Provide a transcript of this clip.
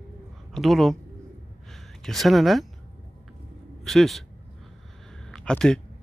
Hadi oğlum. Gelsene lan. Öksüz. Hadi.